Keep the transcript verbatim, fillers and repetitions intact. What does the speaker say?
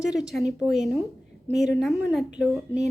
లాజరు చనిపోయెను, మీరు నమ్మునట్లు నేను.